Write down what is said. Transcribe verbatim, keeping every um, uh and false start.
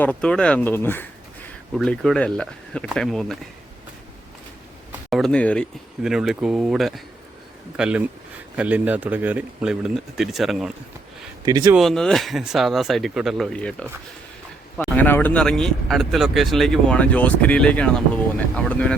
പുറത്തൂടെയാണെന്ന് തോന്നുന്നു, ഉള്ളിൽ കൂടെ അല്ല റിട്ടേൺ പോകുന്നത്. അവിടുന്ന് കയറി ഇതിനുള്ളിൽ കൂടെ കല്ലും കല്ലിന്റെ അകത്തൂടെ കയറി നമ്മൾ ഇവിടുന്ന് തിരിച്ചിറങ്ങുവാണ്. തിരിച്ചു പോകുന്നത് സാധാ സൈഡിൽ കൂടെയുള്ള വഴി കേട്ടോ. അങ്ങനെ അവിടുന്ന് ഇറങ്ങി അടുത്ത ലൊക്കേഷനിലേക്ക് പോവാണ്. ജോസ്ഗിരിയിലേക്കാണ് നമ്മൾ പോകുന്നത്. അവിടുന്ന് പിന്നെ.